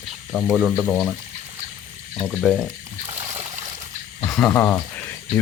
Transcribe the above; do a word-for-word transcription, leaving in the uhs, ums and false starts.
ഇഷ്ടം പോലെ ഉണ്ടെന്ന് തോന്നണം. നോക്കട്ടെ.